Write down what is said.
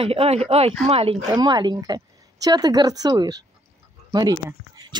Ой, ой, ой, маленькая, маленькая. Чего ты горцуешь, Мария?